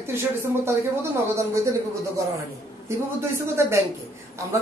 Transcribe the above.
31শে December তারিখের মধ্যে নগদান বইতে লিপিবদ্ধ করা হয়নি। লিপিবদ্ধ হয়েছে কোথায়? ব্যাংকে। আমরা।